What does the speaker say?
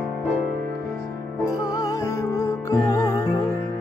I will go.